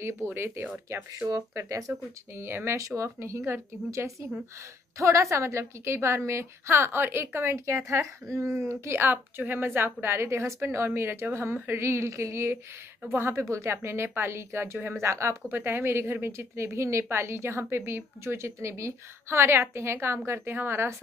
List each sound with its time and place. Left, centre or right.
0.0 s speech: right
2.3 s speech: right
9.0 s a woman's voice: right